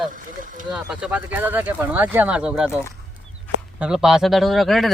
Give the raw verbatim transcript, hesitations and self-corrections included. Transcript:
પાછો પાછો કહેતા હતા કે ભણવા જ જાય મારા છોકરા તો. એટલે પાછળ બેઠો તો રખડે.